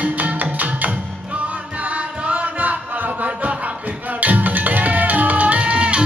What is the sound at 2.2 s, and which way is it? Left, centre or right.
Chant, right.